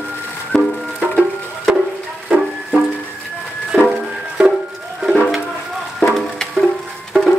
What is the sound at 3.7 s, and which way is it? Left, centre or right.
Music, right.